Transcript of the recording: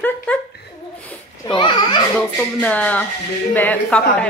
तो दोस्तों मैं काफ़ी टाइम।